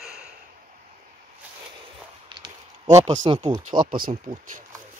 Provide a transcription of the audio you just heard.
Opasan put, opasan put.